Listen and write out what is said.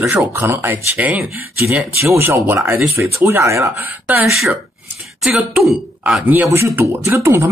的时候，可能前几天挺有效果了，这水抽下来了，但是这个洞啊，你也不去堵，这个洞它。